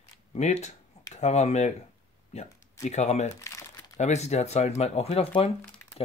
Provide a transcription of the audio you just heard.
Mit Karamell. Ja, die Karamell. Da wird sich der Herr Silent Mike auch wieder freuen.